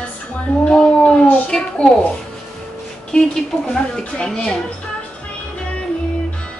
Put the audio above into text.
おー、結構ケーキっぽくなってきたね。